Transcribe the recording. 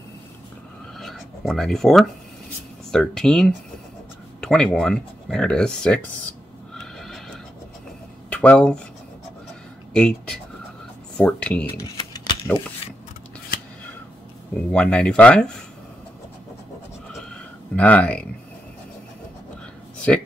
194, 13, 21, there it is, 6, 12, 8, 14. Nope. 195, 9, 6,